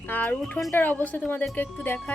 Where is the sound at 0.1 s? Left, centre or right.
Left.